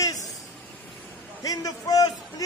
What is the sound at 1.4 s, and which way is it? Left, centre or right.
A man's voice, left.